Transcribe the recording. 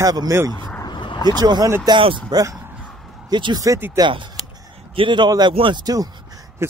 Have a million. Get you 100,000, bruh. Get you 50,000. Get it all at once, too. Because